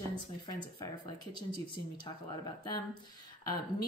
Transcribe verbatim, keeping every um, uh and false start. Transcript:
My friends at Firefly Kitchens, you've seen me talk a lot about them. Uh,